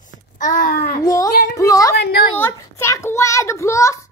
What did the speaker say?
1 plus 1, take away the plus.